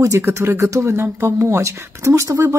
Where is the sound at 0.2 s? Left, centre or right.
Right.